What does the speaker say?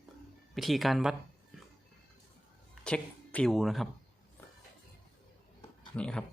วิธีการวัด เช็คฟิวส์นะครับ นี่ครับ